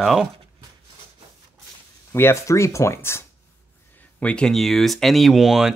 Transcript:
We have 3 points. We can use any one